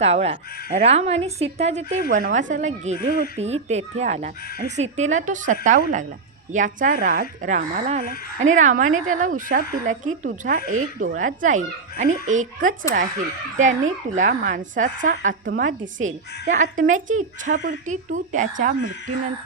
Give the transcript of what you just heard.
कावळा राम आणि सीता जिथे वनवासाला गेली होती तेथे आला आणि सीतेला तो सतावू लागला. याचा राग रामाला आला आणि रामाने त्याला उशाप दिला की तुझा एक डोळा जाईल आणि एकच राहील, त्याने तुला माणसाचा आत्मा दिसेल. त्या आत्म्याची इच्छापूर्ती तू त्याच्या मृत्यूनंतर.